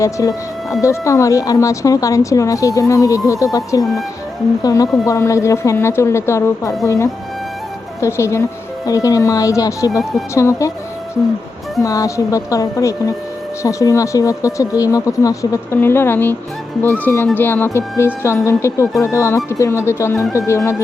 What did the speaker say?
গেছিলো। আর দোষটা আমারই, আর মাঝখানে কারেন্ট ছিল না, সেই জন্য আমি রেডি হতেও পারছিলাম না, কেননা খুব গরম লাগছিলো, ফ্যান না চললে তো আরও পারবোই না, তো সেই জন্য। আর এখানে মা এই যে আশীর্বাদ করছে আমাকে, মা আশীর্বাদ করার পরে এখানে শাশুড়ি মা আশীর্বাদ করছে, দুই মা প্রথমে আশীর্বাদ করে নিল। আর আমি বলছিলাম যে আমাকে প্লিজ চন্দনটা একটু উপরে দাও, আমার টিপের মধ্যে চন্দনটা দিও না।